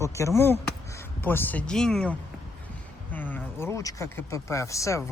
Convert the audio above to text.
По керму, по сидінню, ручка КПП, все в